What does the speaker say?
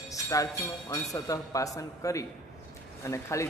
સ્ટાર્ચનું અંશતઃ પાચન કરી અને ખાલી.